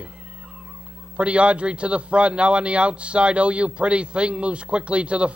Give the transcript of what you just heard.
Pretty Audrey to the front. Now on the outside, OU Pretty Thing moves quickly to the